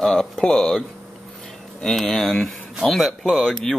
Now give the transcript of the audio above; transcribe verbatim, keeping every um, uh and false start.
uh, plug, and on that plug you